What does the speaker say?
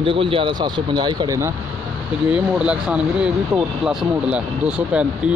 इं'दे कोल ज़्यादा 750 ही खड़े न। ते जो एह् मॉडल ऐ किसान वीरो, एह् बी torque plus model ऐ, 235।